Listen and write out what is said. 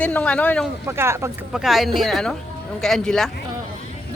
Nung ano, nung pagkain ni ano, nung kay Angela. Oo.